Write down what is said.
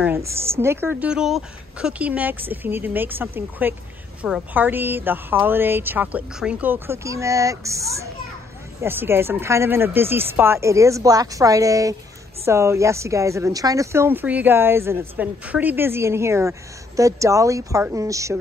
Snickerdoodle cookie mix if you need to make something quick for a party. The holiday chocolate crinkle cookie mix. Yes, you guys, I'm kind of in a busy spot. It is Black Friday. So yes, you guys, I've been trying to film for you guys and it's been pretty busy in here. The Dolly Parton sugar.